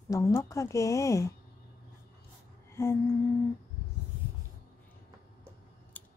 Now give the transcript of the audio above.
넉넉하게 한